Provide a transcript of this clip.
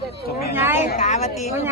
ไง กาวตี